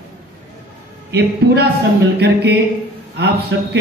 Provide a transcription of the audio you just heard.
ये पूरा सब मिलकर के आप सबके।